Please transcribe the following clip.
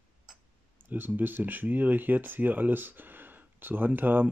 Ist ein bisschen schwierig jetzt hier alles zu handhaben.